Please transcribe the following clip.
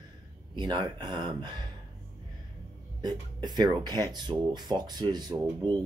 You know, feral cats or foxes or wolves.